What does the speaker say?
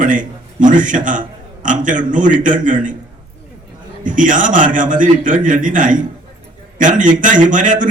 मनुष्य हा आमच्याकडे no return journey, या मार्गामध्ये रिटर्न जर्नी नाही, कारण एकदा हिमालयातून.